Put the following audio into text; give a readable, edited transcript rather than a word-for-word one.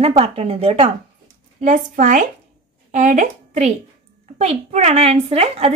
പാർട്ടാണിത് കേട്ടോ. Less 5 add 3. അപ്പോൾ ഇപ്പോഴാണ് ആൻസർ അത്.